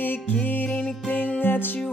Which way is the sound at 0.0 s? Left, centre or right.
Left.